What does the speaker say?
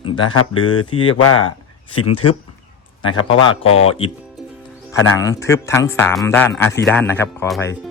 นะครับ หรือที่เรียกว่าสิมทึบ นะครับ เพราะว่าก่ออิฐ ผนังทึบทั้ง 3 ด้านอาซีด้านนะครับ ขออภัย